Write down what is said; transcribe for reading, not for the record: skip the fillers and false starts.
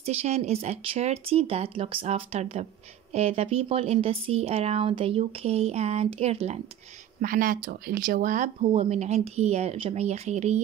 Station is a charity that looks after the people in the sea around the UK and Ireland. معناته الجواب هو من عند هي جمعية خيرية.